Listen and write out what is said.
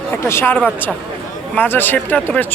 একটা ষাঁড় বাচ্চা, মাজার শেপটা তো বেশ।